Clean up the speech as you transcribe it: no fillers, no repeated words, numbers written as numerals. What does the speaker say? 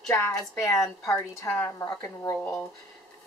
Jazz band, party time, rock and roll.